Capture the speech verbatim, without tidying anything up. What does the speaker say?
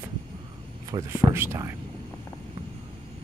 for the first time.